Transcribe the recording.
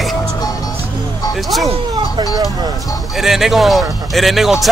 It's true. Yeah, man. And then they gonna.